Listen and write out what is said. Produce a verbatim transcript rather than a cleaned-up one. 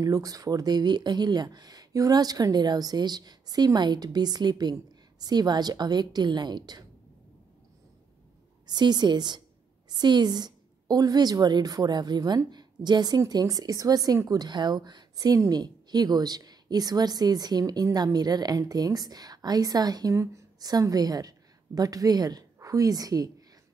Looks for Devi Ahilya. Yuvraj Khanderao says she might be sleeping. She was awake till night. She says she is always worried for everyone. Jai Singh thinks Ishwar Singh could have seen me. He goes. Ishwar sees him in the mirror and thinks, I saw him somewhere. But where? Who is he?